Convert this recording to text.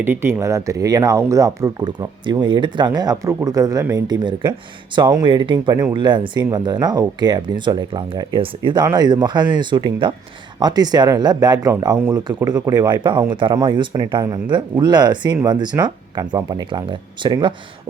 எடிட்டிங்கில் தான் தெரியும். ஏன்னா அவங்க தான் அப்ரூவ் கொடுக்கணும். இவங்க எடுத்துட்டாங்க, அப்ரூவ் கொடுக்குறதுல மெயின் டீம் இருக்குது. ஸோ அவங்க எடிட்டிங் பண்ணி உள்ளே அந்த சீன் வந்ததுன்னா ஓகே அப்படின்னு சொல்லிக்கலாங்க. எஸ், இது ஆனால் இது மகாநதி ஷூட்டிங் தான். ஆர்டிஸ்ட் யாரும் இல்லை, பேக்ரவுண்ட் அவங்களுக்கு கொடுக்கக்கூடிய வாய்ப்பை அவங்க தரமாக யூஸ் பண்ணிட்டாங்கன்னு உள்ள சீன் வந்துச்சுன்னா கன்ஃபார்ம் பண்ணிக்கலாங்க. சரிங்களா?